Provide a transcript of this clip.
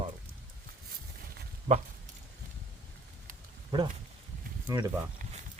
മാറും. ബാ, ഇവിടെ വാ. ഇങ്ങോട്ട് ബാ.